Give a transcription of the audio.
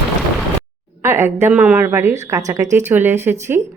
আর একদম মামার বাড়ির কাছাকাছি চলে এসেছি।